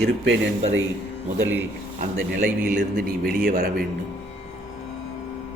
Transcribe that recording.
இருப்பேன் என்பதை முதலில் அந்த நிலையிலிருந்து நீ வெளியே வர வேண்டும்.